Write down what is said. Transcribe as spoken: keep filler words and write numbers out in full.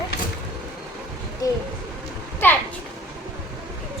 Day. Start.